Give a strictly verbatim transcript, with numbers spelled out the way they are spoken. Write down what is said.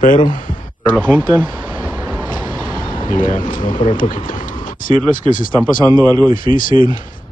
Pero, pero lo junten y vean, se van a correr poquito. Decirles que si están pasando algo difícil.